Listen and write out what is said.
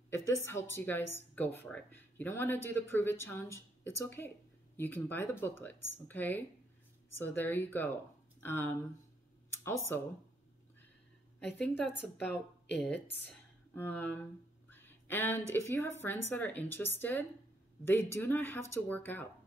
If this helps you guys, go for it. You don't want to do the Pruvit challenge, it's okay. You can buy the booklets, okay? So there you go. Also, I think that's about it. And if you have friends that are interested, they do not have to work out.